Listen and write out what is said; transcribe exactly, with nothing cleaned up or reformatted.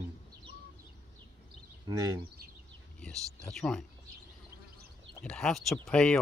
Nine. Yes, that's right. It has to pay.